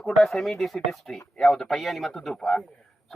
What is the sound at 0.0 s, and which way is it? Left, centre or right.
Speech, centre.